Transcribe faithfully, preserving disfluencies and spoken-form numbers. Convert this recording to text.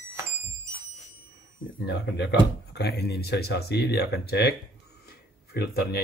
Menyalakan, dia akan, akan inisialisasi, dia akan cek filternya.